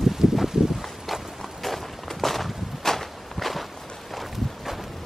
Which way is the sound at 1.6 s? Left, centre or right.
Centre.